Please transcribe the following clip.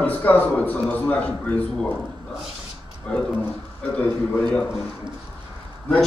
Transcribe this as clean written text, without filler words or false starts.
Не сказывается на знаке производной, да? Поэтому это эквивалентная функция.